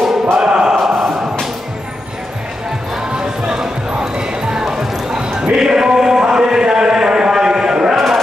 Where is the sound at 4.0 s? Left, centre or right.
Centre.